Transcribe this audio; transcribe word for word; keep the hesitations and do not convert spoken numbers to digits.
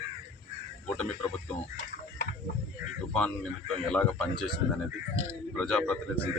కూటమి ప్రభుత్వం ఈ తుఫాన్ నిమిత్తం ఎలాగ పనిచేసింది అనేది ప్రజాప్రతినిధుల.